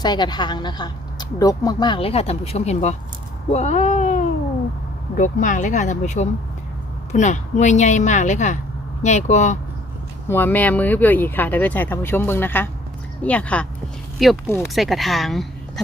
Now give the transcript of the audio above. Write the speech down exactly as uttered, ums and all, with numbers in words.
ใส่กระถางนะคะ ดกมากๆเลยค่ะท่านผู้ชมเห็นบ่ ว้าวดกมากเลยค่ะท่านผู้ชม พุ่นน่ะหน่วยใหญ่มากเลยค่ะ ใหญ่กว่า หัวแม่มือเปรียวอีกค่ะเดี๋ยวไปใส่ท่านผู้ชมเบิ่งนะคะ เนี่ยค่ะ เปรียวปลูกใส่กระถาง